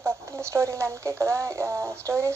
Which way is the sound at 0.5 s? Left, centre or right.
Right.